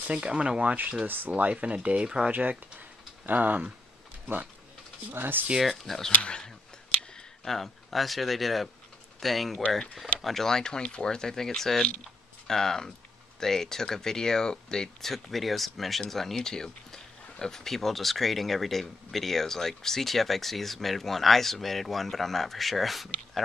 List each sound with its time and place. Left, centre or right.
0.1 s speech: right
1.0 s speech: right
1.3 s speech: right
2.0 s speech: right
2.8 s tick-tock: right
5.1 s speech: right
5.6 s speech: centre
6.2 s speech: left
7.4 s speech: centre